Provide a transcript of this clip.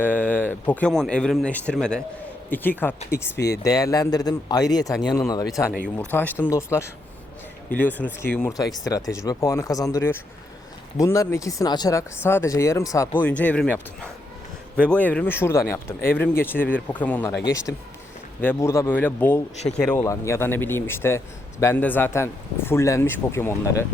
Pokemon evrimleştirmede 2 kat XP'yi değerlendirdim. Ayrıyeten yanına da bir tane yumurta açtım dostlar. Biliyorsunuz ki yumurta ekstra tecrübe puanı kazandırıyor. Bunların ikisini açarak sadece yarım saat boyunca evrim yaptım. Ve bu evrimi şuradan yaptım. Evrim geçilebilir Pokemon'lara geçtim. Ve burada böyle bol şekeri olan ya da ne bileyim işte bende zaten fullenmiş Pokemon'ları.